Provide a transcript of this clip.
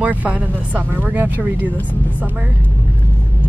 More fun in the summer. We're gonna have to redo this in the summer.